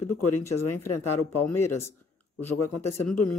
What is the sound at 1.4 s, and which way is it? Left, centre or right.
Speech, centre.